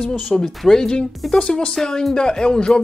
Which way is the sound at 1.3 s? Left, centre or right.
Left.